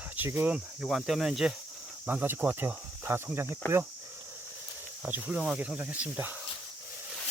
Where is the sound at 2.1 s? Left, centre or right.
Right.